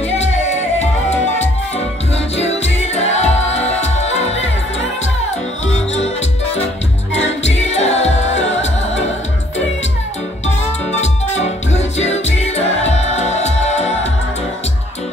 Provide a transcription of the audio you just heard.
Yeah. Could you be loved and be loved? Could you be loved?